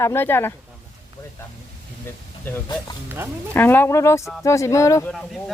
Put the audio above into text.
ตำเลยจ้านะ อ่ะลองดูดูโชว์สีมือดู